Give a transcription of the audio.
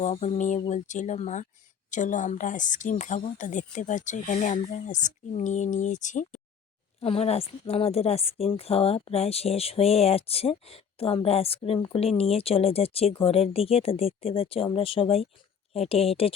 আমার মেয়ে বলছিল, মা চলো আমরা আইসক্রিম খাবো। তো দেখতে পাচ্ছ এখানে আমরা আইসক্রিম নিয়ে নিয়েছি। আমাদের আইসক্রিম খাওয়া প্রায় শেষ হয়ে যাচ্ছে। তো আমরা আইসক্রিমগুলি নিয়ে চলে যাচ্ছি ঘরের দিকে। তো দেখতে পাচ্ছ আমরা সবাই হেঁটে হেঁটে।